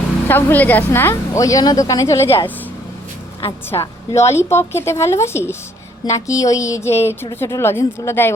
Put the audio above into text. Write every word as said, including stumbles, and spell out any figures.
সব ভুলে যাস না, ওই জন্য দোকানে চলে যাস। আচ্ছা, ললিপপ খেতে ভালোবাসিস নাকি ওই যে ছোটো ছোটো লজেন্সগুলো দেয়?